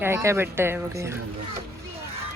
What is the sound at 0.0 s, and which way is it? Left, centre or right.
Speech, centre.